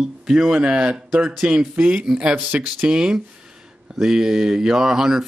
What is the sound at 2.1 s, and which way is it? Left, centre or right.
Speech, centre.